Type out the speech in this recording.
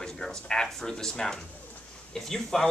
Boys and girls, at Fruitless Mountain. If you follow